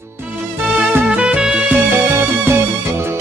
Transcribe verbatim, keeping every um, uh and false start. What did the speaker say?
(no speech)